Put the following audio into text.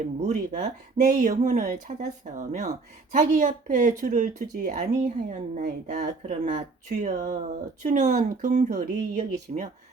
무리가 내 영혼을 찾아싸우며 자기 옆에 주를 두지 아니하였나이다. 그러나 주여, 주는 긍휼히 여기시며